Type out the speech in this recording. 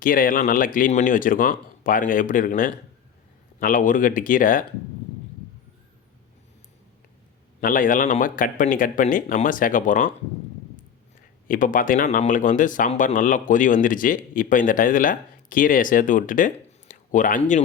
கீரையெல்லாம் நல்லா க்ளீன் பண்ணி வச்சுருக்கோம். பாருங்கள் எப்படி இருக்குன்னு. நல்லா ஒரு கட்டு கீரை நல்லா இதெல்லாம் நம்ம கட் பண்ணி நம்ம சேர்க்க போகிறோம். இப்போ பார்த்திங்கன்னா நம்மளுக்கு வந்து சாம்பார் நல்லா கொதி வந்துருச்சு. இப்போ இந்த டயத்தில் கீரையை சேர்த்து விட்டுட்டு ஒரு 5 நிமிஷம்.